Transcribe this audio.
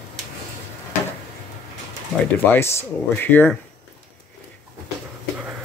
My device over here.